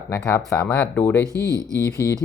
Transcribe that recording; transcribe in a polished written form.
นะครับ สามารถดูได้ที่ EP ที่